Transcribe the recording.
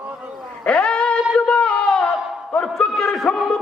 এ যুবক, তোর চোখের সম্মুখে।